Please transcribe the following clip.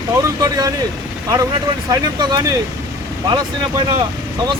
పౌరులతో కానీ ఆడ ఉన్నటువంటి సైన్యంతో కానీ పాలస్తీనా పైన.